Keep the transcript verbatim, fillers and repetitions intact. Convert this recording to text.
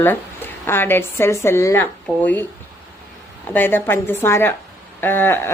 ആ dead cells എല്ലാം പോയി, അതായത് പഞ്ചസാര.